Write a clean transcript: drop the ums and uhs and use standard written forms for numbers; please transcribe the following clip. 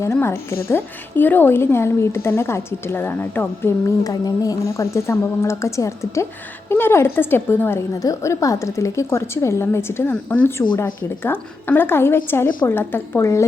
മറക്കരുത്. ഈ ഒരു ഓയിൽ ഞാൻ വീട്ടിൽ തന്നെ കാച്ചിട്ടുള്ളതാണ് കേട്ടോ. ബ്രഹ്മിയും കഞ്ഞെണ്ണയും ഇങ്ങനെ കുറച്ച് സംഭവങ്ങളൊക്കെ ചേർത്തിട്ട് പിന്നെ ഒരു അടുത്ത സ്റ്റെപ്പ് എന്ന് പറയുന്നത് ഒരു പാത്രത്തിലേക്ക് കുറച്ച് വെള്ളം വെച്ചിട്ട് ഒന്ന് ചൂടാക്കിയെടുക്കുക. നമ്മൾ കൈ വെച്ചാൽ പൊള്ള.